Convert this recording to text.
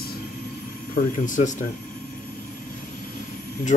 Pretty consistent.